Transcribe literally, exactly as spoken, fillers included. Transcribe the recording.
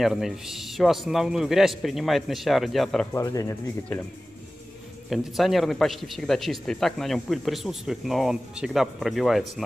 Всю основную грязь принимает на себя радиатор охлаждения двигателем. Кондиционерный почти всегда чистый. Так на нем пыль присутствует, но он всегда пробивается.